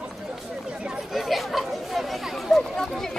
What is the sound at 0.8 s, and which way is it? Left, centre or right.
Chatter, centre.